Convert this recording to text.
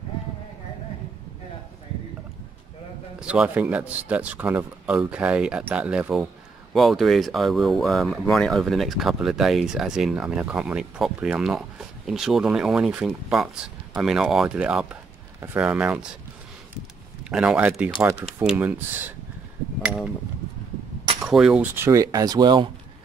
So I think that's kind of okay at that level. What I'll do is I will run it over the next couple of days, as in, I mean, I can't run it properly, I'm not insured on it or anything, but I mean, I'll idle it up a fair amount, and I'll add the high performance coils to it as well.